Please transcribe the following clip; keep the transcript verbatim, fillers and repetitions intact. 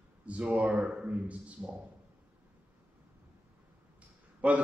Zoar means small. By the